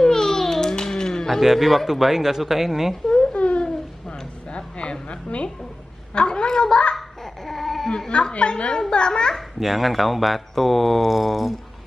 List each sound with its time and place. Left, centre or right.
0.0 s a sound: centre
1.4 s speech: centre
2.9 s speech: centre
3.3 s a sound: left
5.1 s a child's voice: left
7.4 s baby cry: centre
8.1 s a child's voice: left
9.6 s speech: centre